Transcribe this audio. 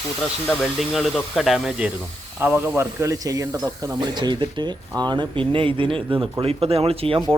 സ്കൂട്ടറിന്റെ വെൽഡിങ്ങുകൾ ഇതൊക്കെ ഡാമേജ് ആയിരുന്നു. ആ വക വർക്കുകൾ ചെയ്യേണ്ടതൊക്കെ നമ്മൾ ചെയ്തിട്ട് ആണ് പിന്നെ ഇതിന് ഇത് നിൽക്കുള്ളൂ. ഇപ്പോൾ നമ്മൾ ചെയ്യാൻ.